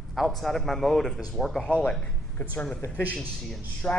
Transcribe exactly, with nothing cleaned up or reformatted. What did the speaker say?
Outside of my mode of this workaholic concerned with efficiency and strategy.